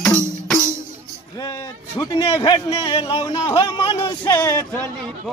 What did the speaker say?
छुट्ने भेट्ने लाउन हो मनुष्य चोलीको।